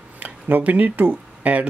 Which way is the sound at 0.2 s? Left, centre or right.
Right.